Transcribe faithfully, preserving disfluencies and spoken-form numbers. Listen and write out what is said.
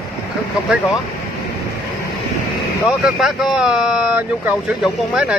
Không, không thấy rõ. Đó, các bác có nhu cầu sử dụng con máy này.